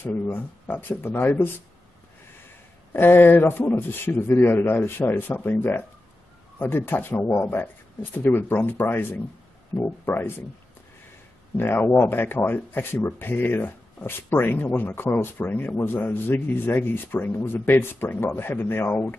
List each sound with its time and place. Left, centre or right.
0.0 s a man's voice: left
2.9 s a man's voice: left
11.5 s a man's voice: left